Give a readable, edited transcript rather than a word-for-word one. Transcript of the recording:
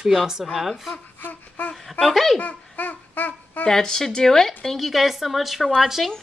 We also have. Okay, that should do it. Thank you guys so much for watching.